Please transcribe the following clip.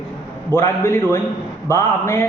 বরাক ভ্যালির অইন বা আপনে